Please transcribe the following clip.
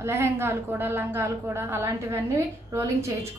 లెహెంగాలు కూడా, లంగాలు కూడా అలాంటివన్నీ రోలింగ్ చేయించుకోవచ్చు.